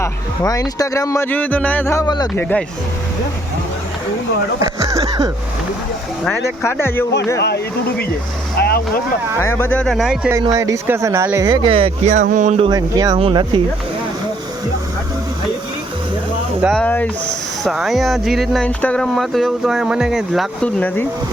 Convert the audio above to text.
હા, ઇન્સ્ટાગ્રામમાં જોયું તો ના થાવ અલગ છે ગાઈસ. અહીંયા તો એક ખાડા જેવું છે. હા, એ તું ડૂબી જાય. આ આવું વચમાં. અહીંયા બધા બધા નાય છે, એનું અહીંયા ડિસ્કશન હાલે છે કે ક્યાં હું ઊંડું છે ને ક્યાં હું નથી. ગાઈસ, અહીંયા જે રીતના ઇન્સ્ટાગ્રામમાં તો એવું તો અહીંયા મને કંઈ લાગતું જ નથી.